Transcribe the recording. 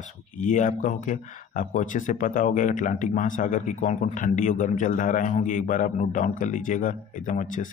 होगी। ये आपका हो गया, आपको अच्छे से पता हो गया अटलांटिक महासागर की कौन कौन ठंडी और गर्म जलधाराएं होंगी। एक बार आप नोट डाउन कर लीजिएगा एकदम अच्छे से।